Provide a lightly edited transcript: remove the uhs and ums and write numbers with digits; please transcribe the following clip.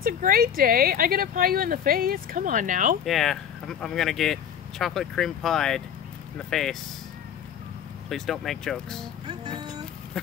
It's a great day. I get to pie you in the face. Come on now. Yeah, I'm gonna get chocolate cream pied in the face. Please don't make jokes.